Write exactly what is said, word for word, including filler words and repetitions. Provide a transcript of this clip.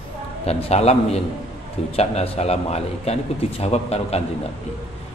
Dan salam yang diucapkan assalamualaikum niku dijawab karo Kanjeng Nabi.